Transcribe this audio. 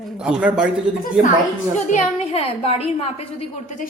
আপনার বাড়িতে যদি গিয়ে মাপ নিয়ে আসতে যদি আমি, হ্যাঁ, বাড়ির মাপে যদি করতে চাই।